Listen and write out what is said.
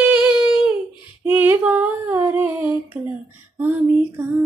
এবার একলা আমি।